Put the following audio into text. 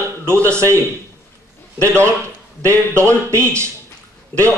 Do the same. They don't teach. They